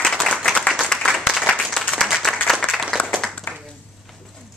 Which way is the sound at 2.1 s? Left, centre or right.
Centre.